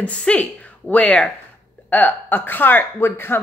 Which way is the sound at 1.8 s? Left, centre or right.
Left.